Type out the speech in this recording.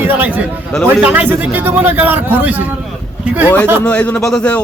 জানাইছে। ওই জানাইছে যে কিন্তু মনে করেন আর খরইছে। কি ও এই জন্য বলতেছে।